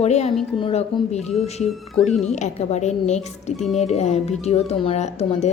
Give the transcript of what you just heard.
পরে আমি কোনো রকম ভিডিও শ্যুট করিনি, একেবারে নেক্সট দিনের ভিডিও তোমাদের।